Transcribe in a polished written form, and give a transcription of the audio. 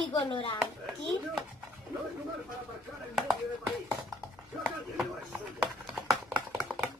Coloranti.